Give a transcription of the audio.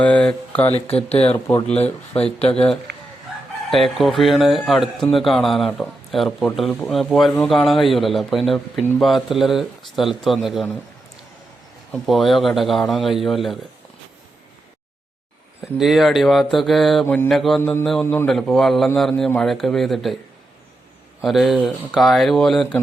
കാലിക്കറ്റ് എയർപോർട്ടിൽ ഫ്ലൈറ്റൊക്കെ take off ചെയ്യണ അടുത്തുനിന്ന് കാണാനാട്ടോ. എയർപോർട്ടിൽ പോയാലും കാണാൻ കഴിയൂലല്ലോ. അപ്പോൾ അതിന്റെ പിൻഭാഗത്തുള്ളൊരു സ്ഥലത്ത് വന്നേക്കാണ്. പോയോക്കട്ടെ, കാണാൻ കഴിയുമല്ലോ. ഒക്കെ എന്റെ ഈ അടിഭാഗത്തൊക്കെ മുന്നൊക്കെ വന്നെന്ന് ഒന്നും ഉണ്ടല്ലോ. ഇപ്പോൾ വെള്ളം നിറഞ്ഞ് മഴയൊക്കെ പെയ്തിട്ടേ ഒരു കായൽ പോലെ നിൽക്കുന്നുണ്ട്.